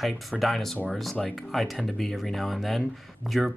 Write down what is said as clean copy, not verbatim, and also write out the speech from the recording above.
Hyped for dinosaurs, like I tend to be every now and then, you're